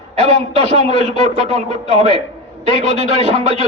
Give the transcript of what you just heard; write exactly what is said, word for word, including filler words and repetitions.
এবং দশম wedge board গঠন করতে হবে। দীর্ঘদিন ধরে সাংবাদিক।